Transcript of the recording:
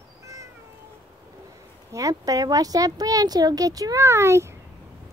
Yep, better watch that branch, it'll get your eye.